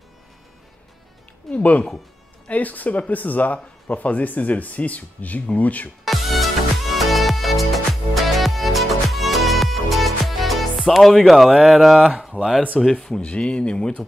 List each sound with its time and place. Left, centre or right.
1.5 s speech: left
6.0 s music: centre
11.6 s speech: centre
13.2 s speech: left